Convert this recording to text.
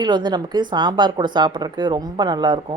வந்து நமக்கு சாம்பார் கூட சாப்பிட்றதுக்கு ரொம்ப நல்லாயிருக்கும்.